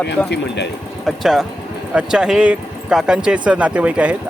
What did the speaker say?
आमची मंडळी. अच्छा, हे काकांचेच नातेवाईक आहेत.